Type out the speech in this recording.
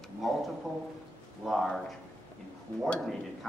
Multiple, large, and coordinated.